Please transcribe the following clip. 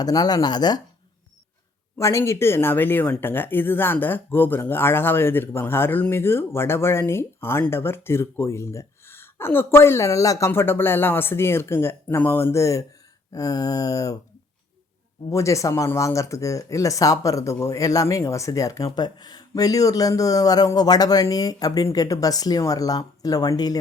அதனால் நான் அதை வணங்கிட்டு நான் வெளியே வந்துட்டேங்க. இதுதான் அந்த கோபுரங்க. அழகாக எழுதியிருக்கு பாருங்க, அருள்மிகு வடபழனி ஆண்டவர் திருக்கோயிலுங்க. அங்கே கோயிலில் நல்லா கம்ஃபர்டபுளாக எல்லா வசதியும் இருக்குங்க. நம்ம வந்து பூஜை சாமான் வாங்கிறதுக்கு இல்லை சாப்பிட்றதுக்கோ எல்லாமே இங்கே வசதியாக இருக்குங்க. இப்போ வெளியூர்லேருந்து வரவங்க வடபழனி அப்படின்னு கேட்டு பஸ்லேயும் வரலாம், இல்லை வண்டியிலையும்.